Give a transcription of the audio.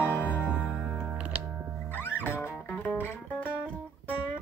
(no speech)